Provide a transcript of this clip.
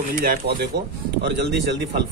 मिल जाए पौधे को और जल्दी से जल्दी फल।